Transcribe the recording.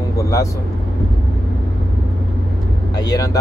Un golazo. Ayer andaba.